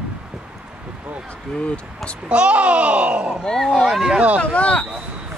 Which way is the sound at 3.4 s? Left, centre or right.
Centre.